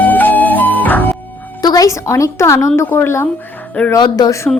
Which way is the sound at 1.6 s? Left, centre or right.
Left.